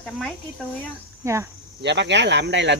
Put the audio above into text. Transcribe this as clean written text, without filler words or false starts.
Trăm mấy ký tươi á. Dạ. Dạ bác gái làm ở đây là.